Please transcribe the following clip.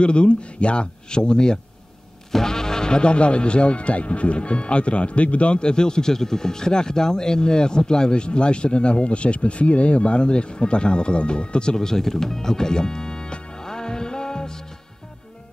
Willen doen? Ja, zonder meer. Ja, maar dan wel in dezelfde tijd natuurlijk. Hè. Uiteraard. Dick bedankt en veel succes met de toekomst. Graag gedaan en goed luisteren naar 106.4 hè, in Barendrecht, want daar gaan we gewoon door. Dat zullen we zeker doen. Oké, Jan.